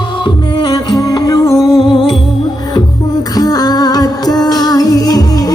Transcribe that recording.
แม่ของหนู คงขาดใจ